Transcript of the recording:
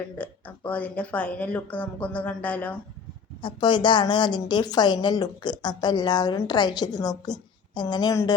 അപ്പോൾ അതിന്റെ final look നമുക്കൊന്ന് കണ്ടാലോ? അപ്പോൾ ഇതാണ് അതിന്റെ ഫൈനൽ ലുക്ക്. അപ്പോൾ എല്ലാവരും ട്രൈ ചെയ്ത് നോക്ക്, എങ്ങനെയുണ്ട്.